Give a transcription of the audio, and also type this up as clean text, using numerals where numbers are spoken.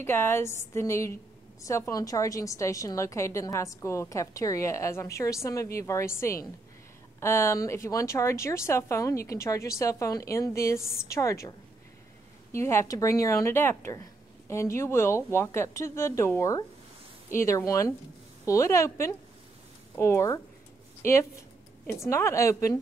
You guys, the new cell phone charging station located in the high school cafeteria, as I'm sure some of you have already seen. If you want to charge your cell phone, you can charge your cell phone in this charger. You have to bring your own adapter, and you will walk up to the door, either one, pull it open, or if it's not open,